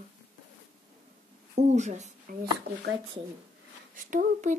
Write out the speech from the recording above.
Ужас, а не скукотень. Чтобы.